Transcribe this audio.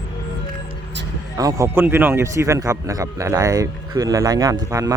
เอาขอบคุณพี่น้อง FC แฟนคลับนะครับ หลายๆ คืนหลายๆ งานที่ผ่านมา